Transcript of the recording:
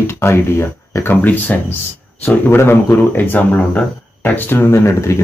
Idea, a complete sense. So ഇവിടെ നമുക്കൊരു example ഉണ്ട്, ടെക്സ്റ്റിൽ നിന്ന് തന്നെ എടുത്തിരിക്കുന്ന.